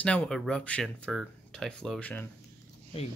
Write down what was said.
It's now Eruption for Typhlosion. Are you